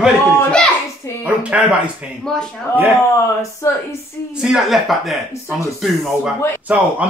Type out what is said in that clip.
Ready for this? Oh, look at his team. I don't care about his team. Martial. Yeah. Oh, so you see. See that left back there? I'm going to do him over. So I'm